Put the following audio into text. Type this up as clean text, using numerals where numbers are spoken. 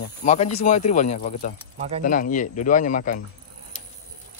Makan ji semua tribalnya, Pak Getta. Makan. Tenang, iya, dua-duanya makan.